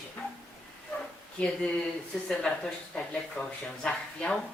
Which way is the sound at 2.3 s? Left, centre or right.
Centre.